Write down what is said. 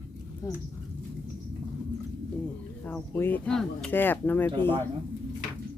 นี่ข้าวคุยแซ่บเนาะแม่พี่ สบายเนาะ